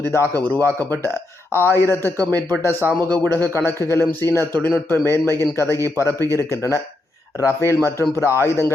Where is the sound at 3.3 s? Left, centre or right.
Left.